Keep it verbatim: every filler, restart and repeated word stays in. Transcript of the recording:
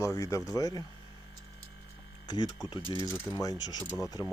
Війде в двері. Клітку тоді різати менше, щоб вона тримала.